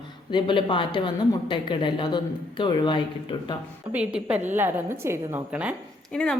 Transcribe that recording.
അതേപോലെ പാറ്റ വന്ന് മുട്ടയൊക്കെ ഇടല്ലോ, അതൊക്കെ ഒഴിവായി കിട്ടും കേട്ടോ. അപ്പോൾ ഈ ടിപ്പ് എല്ലാവരും ഒന്ന് ചെയ്ത് നോക്കണേ. ഇനി.